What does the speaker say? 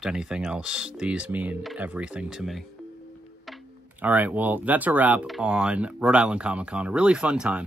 Anything else. These mean everything to me. All right, well, that's a wrap on Rhode Island Comic Con. A really fun time.